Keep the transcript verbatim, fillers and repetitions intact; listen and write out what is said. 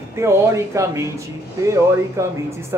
Teoricamente, teoricamente.